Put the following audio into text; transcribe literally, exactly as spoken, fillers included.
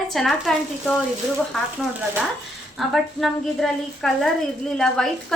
ಚೆನ್ನಾಗಿ ಕಾಣ್ತಿತ್ತು ಅವ್ರಿಬ್ರಿಗೂ ಹಾಕಿ ನೋಡಿದಾಗ. ಬಟ್ ನಮ್ಗೆ ಇದರಲ್ಲಿ ಕಲರ್ ಇರಲಿಲ್ಲ, ವೈಟ್.